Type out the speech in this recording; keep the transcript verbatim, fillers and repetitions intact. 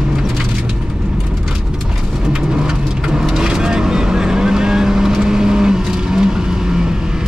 Väg lite höger.